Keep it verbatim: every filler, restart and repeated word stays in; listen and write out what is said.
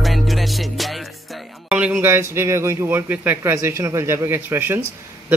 Ran through that shit, yeah. Assalamualaikum guys, today we are going to work with factorization of algebraic expressions. The